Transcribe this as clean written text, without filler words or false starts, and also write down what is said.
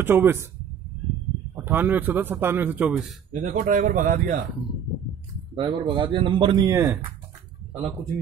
24 98 110 97 124। ये देखो ड्राइवर भगा दिया, ड्राइवर भगा दिया, नंबर नहीं है साला, कुछ नहीं।